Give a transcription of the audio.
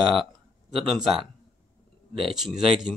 Rất đơn giản. Để chỉnh dây thì chúng